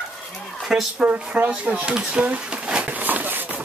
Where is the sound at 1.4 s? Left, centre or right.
Right.